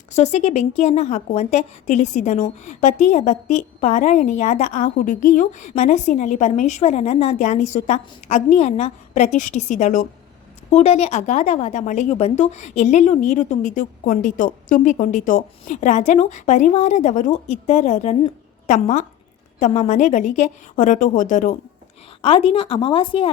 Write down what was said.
ಸೊಸೆಗೆ ಬೆಂಕಿಯನ್ನು ಹಾಕುವಂತೆ ತಿಳಿಸಿದನು. ಪತಿಯ ಭಕ್ತಿ ಪಾರಾಯಣೆಯಾದ ಆ ಹುಡುಗಿಯು ಮನಸ್ಸಿನಲ್ಲಿ ಪರಮೇಶ್ವರನನ್ನು ಧ್ಯಾನಿಸುತ್ತಾ ಅಗ್ನಿಯನ್ನು ಪ್ರತಿಷ್ಠಿಸಿದಳು. ಕೂಡಲೇ ಅಗಾಧವಾದ ಮಳೆಯು ಬಂದು ಎಲ್ಲೆಲ್ಲೂ ನೀರು ತುಂಬಿಕೊಂಡಿತು. ರಾಜನು ಪರಿವಾರದವರು ಇತರರನ್ನು ತಮ್ಮ ತಮ್ಮ ಮನೆಗಳಿಗೆ ಹೊರಟು ಹೋದರು. ಆ ದಿನ ಅಮಾವಾಸ್ಯೆಯ.